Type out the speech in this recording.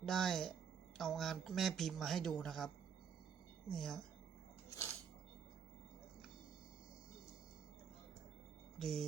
ได้เอางานแม่พิมพ์มาให้ดูนะครับ นี่ฮะ ดี